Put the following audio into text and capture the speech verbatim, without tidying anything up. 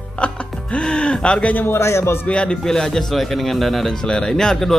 Harganya murah ya bosku ya, dipilih aja sesuaikan dengan dana dan selera. Ini harga dua.